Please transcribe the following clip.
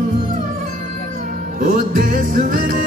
ओ देश मेरे।